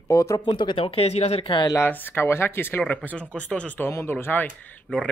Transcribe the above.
Otro punto que tengo que decir acerca de las Kawasaki es que los repuestos son costosos, todo el mundo lo sabe. Los